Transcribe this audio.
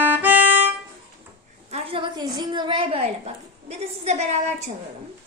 Arkadaşlar bakın, Jingle Ray böyle. Bak bir de sizle beraber çalalım.